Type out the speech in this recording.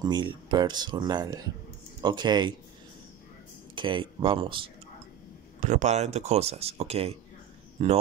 Mil personal. Ok, vamos. Preparando cosas, ok. No.